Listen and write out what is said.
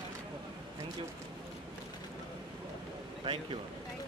Thank you. Thank you.